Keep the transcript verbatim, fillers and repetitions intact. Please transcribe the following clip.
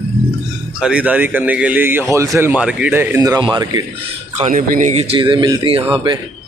ख़रीदारी करने के लिए। ये होलसेल मार्केट है, इंदिरा मार्केट। खाने पीने की चीज़ें मिलती हैं यहाँ पे।